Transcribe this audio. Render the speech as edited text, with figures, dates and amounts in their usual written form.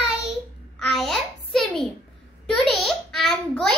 Hi, I am Simi. Today I am going